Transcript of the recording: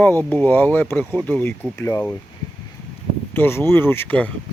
Мало було, але приходили і купляли. Тож виручка.